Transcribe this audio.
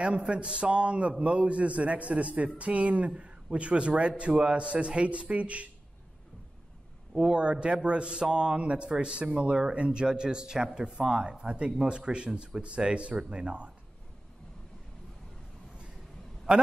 Triumphant song of Moses in Exodus 15, which was read to us as hate speech? Or Deborah's song that's very similar in Judges chapter 5? I think most Christians would say certainly not.